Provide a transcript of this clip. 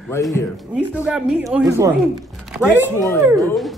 Right here. He still got meat on his wing. Right here. This one, bro.